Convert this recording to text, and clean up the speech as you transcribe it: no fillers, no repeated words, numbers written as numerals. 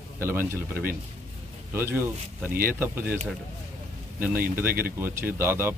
యలమంచిలి ప్రవీణ్ రోజు తను ఏ తప్పు చేశాడు? నిన్న ఇంటి దగ్గరికి వచ్చి దాదాపు